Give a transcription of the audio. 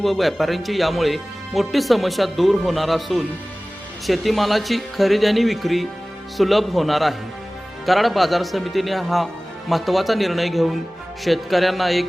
व व्यापाऱ्यांची यामुळे मोठी समस्या दूर होणार असून शेतीमालाची खरेदी आणि विक्री सुलभ होणार आहे. कराड बाजार समितीने हा महत्त्वाचा निर्णय घेऊन शेतकऱ्यांना एक